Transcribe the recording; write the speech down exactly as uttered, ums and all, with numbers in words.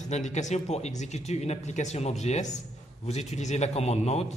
D'indication pour exécuter une application Node J S, vous utilisez la commande node.